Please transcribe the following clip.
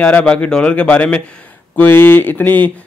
आ रहा है। बाकी डॉलर के बारे में कोई इतनी